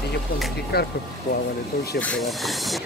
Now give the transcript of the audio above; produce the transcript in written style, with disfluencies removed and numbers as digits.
Японские карпы плавали, то вообще было.